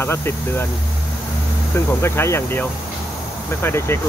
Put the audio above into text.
ก็10 เดือน ซึ่งผมก็ใช้อย่างเดียว ไม่ค่อยได้เช็ค